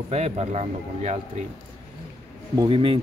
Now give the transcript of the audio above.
Europee, parlando con gli altri movimenti.